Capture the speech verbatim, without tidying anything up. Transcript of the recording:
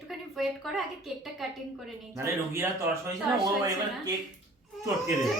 একটুখানি ওয়েট করো, আগে কেকটা কাটিং করে নিই। নাহলে রোগীরা তর সইছে না, ও এবার কেক চটকে দেবে।